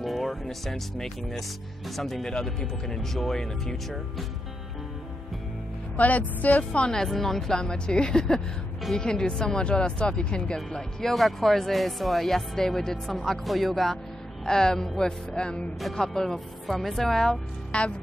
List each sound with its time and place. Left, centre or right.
0.0 s speech: centre
5.9 s speech: left
6.8 s speech: centre
7.1 s speech: centre
7.6 s speech: left
11.1 s speech: centre
14.4 s speech: centre
15.8 s speech: centre
17.7 s speech: left